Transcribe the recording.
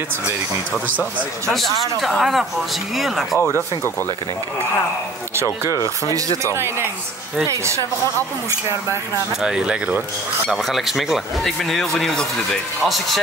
Dit weet ik niet. Wat is dat? Dat is de zoete aardappel, dat is heerlijk. Oh, dat vind ik ook wel lekker, denk ik. Ja. Zo keurig. Van wie is dit dan? Meer dan je denkt. Nee, ze hebben gewoon appelmoes erbij gedaan. Hey, lekker hoor. Nou, we gaan lekker smikkelen. Ik ben heel benieuwd of je dit weet. Als ik zeg